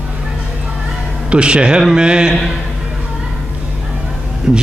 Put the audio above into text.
तो शहर में।